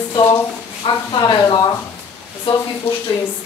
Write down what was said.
To akwarela Zofii Puszczyńskiej.